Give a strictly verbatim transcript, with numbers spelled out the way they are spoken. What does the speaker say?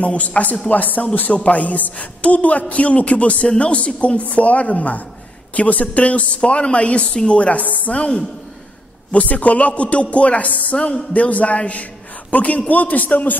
Irmãos, a situação do seu país, tudo aquilo que você não se conforma, que você transforma isso em oração, você coloca o teu coração, Deus age. Porque enquanto estamos